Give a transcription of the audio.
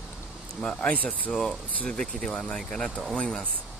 挨拶をするべきではないかなと思います。